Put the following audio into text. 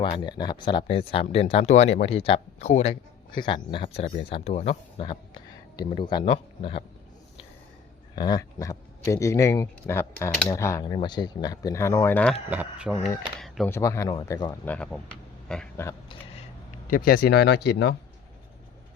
วานเนี่ยนะครับสลับใน3เด่น3ตัวเนี่ยบางทีจับคู่ได้คือกันนะครับสลับเด่น3ตัวเนาะนะครับ เดี๋ยวมาดูกันเนาะนะครับ นะครับเป็นอีกหนึ่งนะครับแนวทางนี่มาเช็คนะครับเป็นฮานอยนะครับช่วงนี้ลงเฉพาะฮานอยไปก่อนนะครับผมนะครับ เทียบเคียงซีน้อยน้อยกินเนาะ